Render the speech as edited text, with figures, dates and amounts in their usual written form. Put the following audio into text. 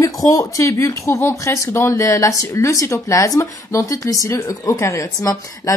Microtubules trouvant presque dans le cytoplasme dans toutes les cellules eucaryotes. La.